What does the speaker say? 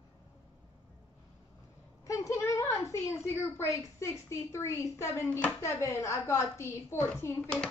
Continuing on, CNC Group Break 6377. I've got the 14-15.